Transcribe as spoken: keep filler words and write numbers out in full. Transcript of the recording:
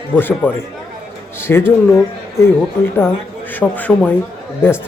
বসে পড়ে। সেজন্য এই হোটেলটা সবসময় ব্যস্ত।